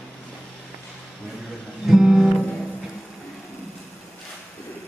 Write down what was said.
Whenever you're ready.